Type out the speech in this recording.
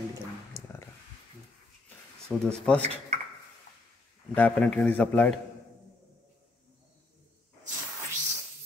So this first dye penetrant is applied.